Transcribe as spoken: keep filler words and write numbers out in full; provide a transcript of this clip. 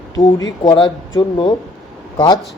তৈরি করার জন্য কাজ।